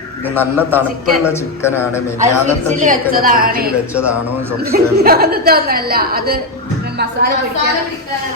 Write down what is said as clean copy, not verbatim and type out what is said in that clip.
ഇത് നല്ല തണുപ്പുള്ള ചിക്കനാണ്. മിനിയാന്നത്തെ ഫ്രിഡ്ജിൽ വെച്ചതാണ്. ഫ്രിഡ്ജിൽ വെച്ചതാണോ സംശയം. അതൊന്നല്ല, അത് മസാല പിടിക്കാൻ.